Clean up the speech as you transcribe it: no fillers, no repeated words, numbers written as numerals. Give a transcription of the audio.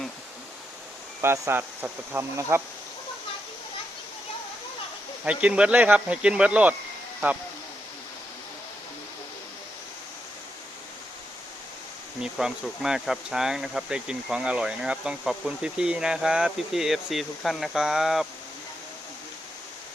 ปราสาทสัจธรรมนะครับ ให้กินเบิดเลยครับ ให้กินเบิดโลดครับ มีความสุขมากครับช้างนะครับ ได้กินของอร่อยนะครับ ต้องขอบคุณพี่ๆนะครับ พี่ๆ FC ทุกท่านนะครับ